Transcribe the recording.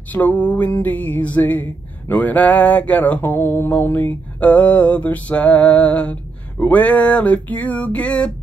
Slow and easy, knowing I got a home on the other side. Well, if you get